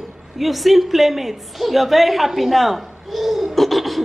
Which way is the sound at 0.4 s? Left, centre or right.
Centre.